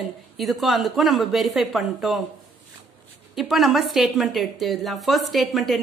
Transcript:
இதுக்கும் அதுக்கும் நம்ம வெரிஃபை பண்ணிட்டோம். இப்போ நம்ம ஸ்டேட்மெண்ட் எடுத்து எழுதலாம். First statement.